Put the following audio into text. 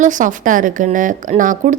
சாஃப்டாக இருக்குன்னு. நான் கொடுத்த.